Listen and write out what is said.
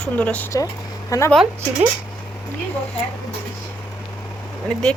সুন্দর আসছে, হ্যাঁ না বল শিবলি? মানে।